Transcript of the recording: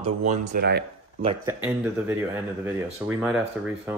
The ones that I, like the end of the video. So we might have to refilm.